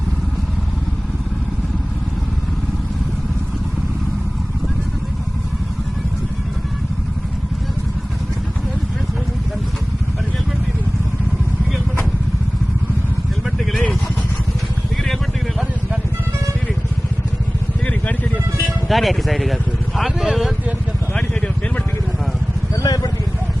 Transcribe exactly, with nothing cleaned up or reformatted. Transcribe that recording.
Helmet ತೆಗೀರಿ, ತೆಗೀರಿ helmet. Helmet ತೆಗಿಲಿ, ತೆಗೀರಿ, ಹೆಲ್ಮೆಟ್ ತೆಗೀರಿ, ತೆಗೀರಿ, ತೆಗೀರಿ, ಗಾಡಿ ಸೈಡ್ ಹಾಕಿ. ಗಾಡಿ ಯಾಕೆ ಸೈಡಿಗೆ ಹಾಕುದು? ಗಾಡಿ ಸೈಡ್, ಹೆಲ್ಮೆಟ್ ತೆಗೀರಿ, ಎಲ್ಲ ಹೆಲ್ಮೆಟ್ ತೆಗೀರಿ.